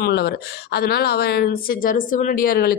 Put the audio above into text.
உள்ளவர். அதனால் அவர் என்ன செஞ்சார், சிவனடியார்களுக்கு.